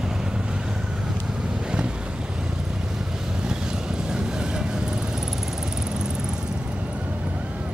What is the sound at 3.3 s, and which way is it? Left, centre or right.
Vehicle, centre.